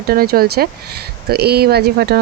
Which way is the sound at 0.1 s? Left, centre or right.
Right.